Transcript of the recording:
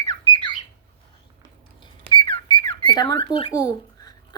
এটা আমার পুকু।